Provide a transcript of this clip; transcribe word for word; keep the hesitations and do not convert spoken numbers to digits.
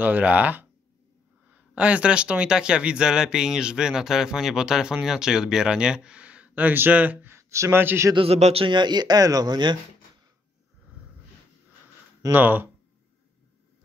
Dobra. A zresztą i tak ja widzę lepiej niż wy na telefonie, bo telefon inaczej odbiera, nie? Także trzymajcie się, do zobaczenia i elo, no nie? No.